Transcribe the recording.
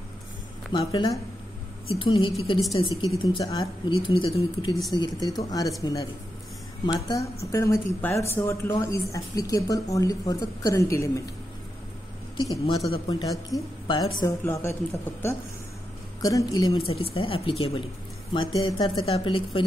मग आपल्याला इथून हे जी काही डिस्टन्स आहे किती तुमचा आर, म्हणजे इथून इथं तुम्ही कुठे डिस्टन्स घेतलं तरी तो आरच मिळणार आहे. मग आता आपल्याला माहिती आहे, Biot Savart law is applicable only for the current element. ठीक आहे. महत्त्वाचा पॉईंट हा की Biot Savart law काय तुमचा फक्त करंट एलिमेंटसाठीच काय ॲप्लिकेबल आहे. मग आता याचा अर्थ काय आपल्याला की पहिले